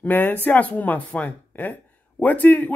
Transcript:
Man, see as woman fine. Eh? Wetin.